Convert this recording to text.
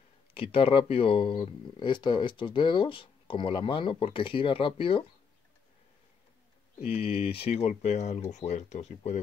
Quitar rápido estos dedos, como la mano, porque gira rápido y sí golpea algo fuerte, o sí puede.